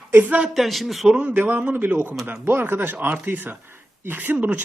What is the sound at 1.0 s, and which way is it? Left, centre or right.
Speech, centre.